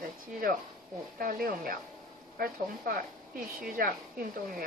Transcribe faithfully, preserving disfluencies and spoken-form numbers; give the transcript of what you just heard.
的肌肉五到六秒，而同伴必须让运动员。